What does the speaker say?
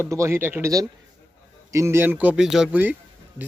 Duper hit একটা design, Indian copy Jaipuri.